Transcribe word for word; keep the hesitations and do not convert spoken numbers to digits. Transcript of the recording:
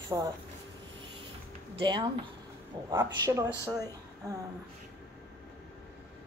Uh, down, or up should I say. Um,